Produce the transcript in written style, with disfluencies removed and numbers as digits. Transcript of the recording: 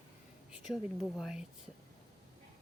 Що відбувається?